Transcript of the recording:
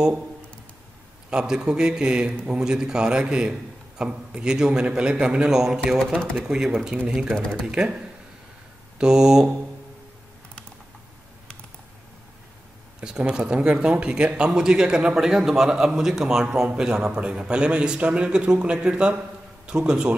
आप देखोगे कि वो मुझे दिखा रहा है कि अब ये जो मैंने पहले टर्मिनल ऑन किया हुआ था, देखो ये वर्किंग नहीं कर रहा, ठीक है। तो इसको मैं ख़त्म करता हूँ, ठीक है। अब मुझे क्या करना पड़ेगा दोबारा, अब मुझे कमांड प्रॉम्प्ट पे जाना पड़ेगा। पहले मैं इस टर्मिनल के थ्रू कनेक्टेड था, थ्रू कंसोल।